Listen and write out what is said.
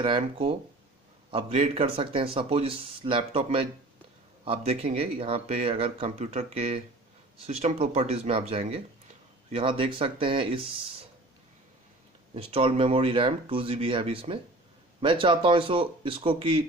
RAM को upgrade कर सकते हैं। सपोज इस लैपटॉप में आप देखेंगे, यहाँ पे अगर कंप्यूटर के सिस्टम प्रॉपर्टीज़ में आप जाएंगे तो यहाँ देख सकते हैं इस install memory RAM 2 GB है अभी इसमें। मैं चाहता हूँ इसको कि